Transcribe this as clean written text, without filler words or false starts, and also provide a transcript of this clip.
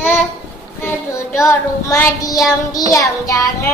Duduk rumah diam-diam, jangan.